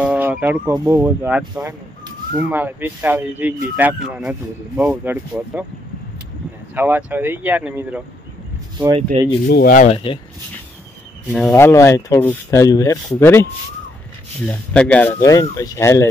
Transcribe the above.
તડકો બહુ હતો આજ તો, હે ને 44-45 ડિગ્રી તાપમાન હતું, એટલે બહુ તડકો હતો. અને 6:15 થઈ ગયા ને મિત્રો, તોય તે હજી લૂ આવે છે. ને હાલો, અહીં થોડુંક તાજું હેરખું કરી એટલે તગારા ધોઈને પછી હાલે.